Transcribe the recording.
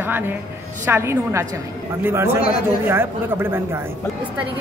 है, शालीन होना चाहिए। अगली बार से मतलब जो भी आए पूरे कपड़े पहन के आए। इस तरीके।